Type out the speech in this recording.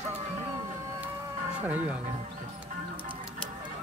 そしたらいいよ、あげなくて。